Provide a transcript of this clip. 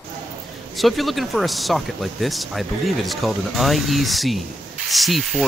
So if you're looking for a socket like this, I believe it is called an IEC C4.